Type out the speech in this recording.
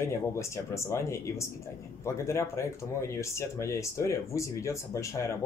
В области образования и воспитания. Благодаря проекту «Мой университет. Моя история» в ВУЗе ведется большая работа.